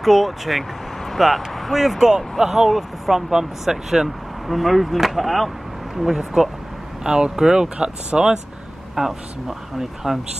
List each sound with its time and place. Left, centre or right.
0.0 s speech: centre
1.7 s speech: centre
4.5 s speech: centre
7.0 s speech: right
8.9 s speech: centre